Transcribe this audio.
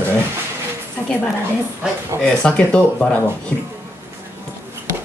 ね。酒バラです。はい、酒とバラの日々。